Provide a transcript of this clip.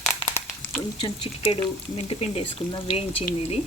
కొంచెం చిటికెడు మెంతిపిండి వేసుకుందాం, వేయించింది ఇది.